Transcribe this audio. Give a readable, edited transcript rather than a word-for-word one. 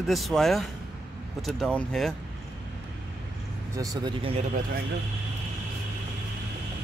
This wire, put it down here just so that you can get a better angle.